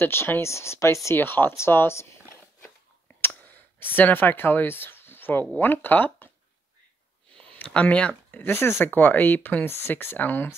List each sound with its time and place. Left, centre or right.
0.0 s speech: left
1.1 s speech: left
3.2 s a sound: left
5.6 s speech: left
7.5 s speech: left